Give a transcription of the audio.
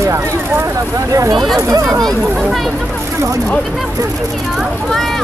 끝내볼게요.